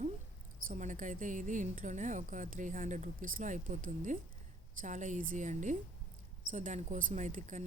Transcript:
So మనకైతే ఇది ఇంట్లోనే ఒక 300 రూపీస్లో అయిపోతుంది. చాలా ఈజీ అండి. సో దానికోసం అయితే ఇక్కడ.